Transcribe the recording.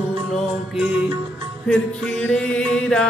फूलों की फिर छिड़ी।